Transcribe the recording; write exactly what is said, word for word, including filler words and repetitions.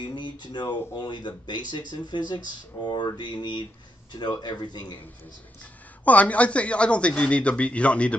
You need to know only the basics in physics, or do you need to know everything in physics? Well, I mean, I think I don't think you need to be. You don't need to.